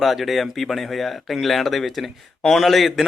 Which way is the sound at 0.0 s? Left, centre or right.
Centre.